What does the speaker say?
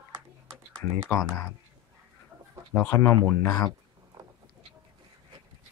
อันนี้ก่อนนะครับ เราค่อยมาหมุนนะครับ